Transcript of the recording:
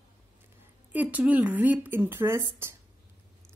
It will reap interest.